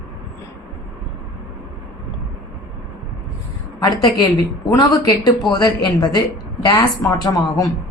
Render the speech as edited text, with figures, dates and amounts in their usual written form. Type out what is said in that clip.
அடுத்த கேள்வி, உணவு கெட்டுப்போதல் என்பது டேஸ் மாற்றமாகும்.